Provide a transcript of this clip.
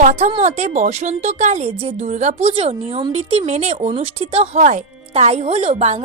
কথা মতে বসন্তকালে যে দুর্গাপুজো নিয়মরীতি মেনে অনুষ্ঠিত হয় তাই হলো।